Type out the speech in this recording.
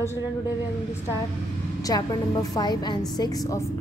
Children, today we are going to start chapter number 5 and 6 of